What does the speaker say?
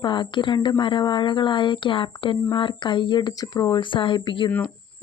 ബാക്കി രണ്ട് മരവാഴകളായ ക്യാപ്റ്റന്മാർ കൈയടിച്ച് പ്രോത്സാഹിപ്പിക്കുന്നു.